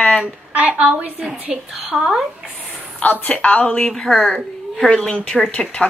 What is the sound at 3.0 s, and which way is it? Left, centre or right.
Speech, left.